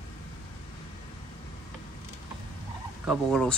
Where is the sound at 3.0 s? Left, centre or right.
Centre.